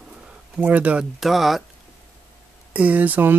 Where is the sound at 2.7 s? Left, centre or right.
Right.